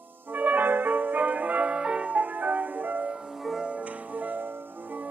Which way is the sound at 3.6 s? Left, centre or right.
Right.